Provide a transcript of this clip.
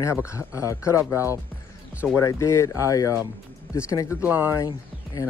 Have a cutoff valve. So what I did, I disconnected the line and